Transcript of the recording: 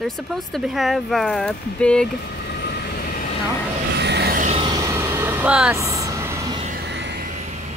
They're supposed to have a big, no, the bus.